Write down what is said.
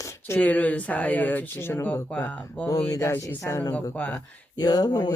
죄를 사하여 주시는 것과 몸이 다시 사는 것과 영원히.